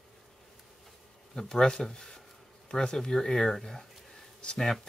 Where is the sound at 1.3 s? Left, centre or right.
Centre.